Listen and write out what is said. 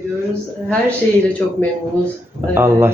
Diyoruz. Her şeyiyle çok memnunuz. Allah.